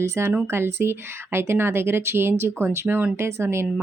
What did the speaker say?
కలిసాను. కలిసి అయితే నా దగ్గర చేంజ్ కొంచెమే ఉంటే సో నేను.